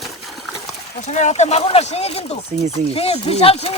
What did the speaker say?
হোসেনের হাতে মাগুর না শিঙি কিন্তু। শিঙি শিঙি। শিঙি, বিশাল শিঙি।